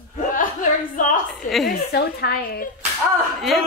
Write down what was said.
They're exhausted. They're so tired.